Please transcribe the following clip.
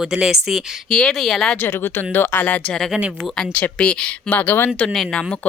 వదిలేసి ఏది ఎలా జరుగుతుందో అలా జరగనివ్వు అని చెప్పి భగవంతుణ్ణి నమ్ముకో.